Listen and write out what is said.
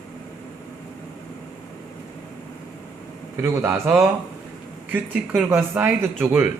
그리고 나서 큐티클과 사이드 쪽을